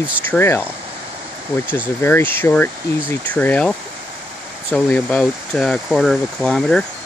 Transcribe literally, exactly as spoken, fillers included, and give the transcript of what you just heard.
Trail, which is a very short, easy trail. It's only about a quarter of a kilometer.